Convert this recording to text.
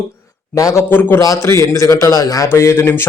నాగపూర్కు రాత్రి 8 గంటల 55 నిమిషాలు.